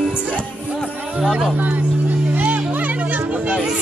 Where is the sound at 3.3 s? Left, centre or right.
Right.